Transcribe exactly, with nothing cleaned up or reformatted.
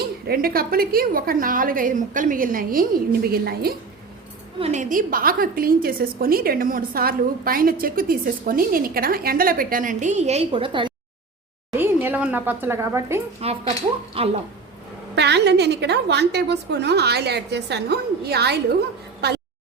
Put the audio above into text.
రెండు కప్పులకి ఒక నాలుగైదు ముక్కలు మిగిలినాయి, ఇన్ని మిగిలినాయి. అనేది బాగా క్లీన్ చేసేసుకొని రెండు మూడు సార్లు పైన చెక్కు తీసేసుకొని నేను ఇక్కడ ఎండలో పెట్టానండి. ఏవి కూడా తడి నిలవ ఉన్న పచ్చలు కాబట్టి హాఫ్ కప్పు అల్లం. ప్యాన్లో నేను ఇక్కడ one table spoon oil add చేశాను. ఈ ఆయిల్.